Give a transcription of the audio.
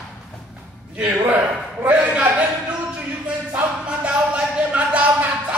Yeah, whatever. That ain't got nothing to do with you. You can't talk to my dog like that. My dog not